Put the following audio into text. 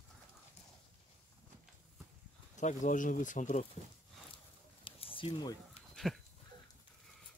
Так должен быть Сантрок. Сын мой.